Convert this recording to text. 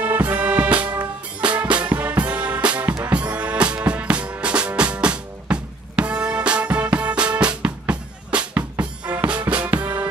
(no speech)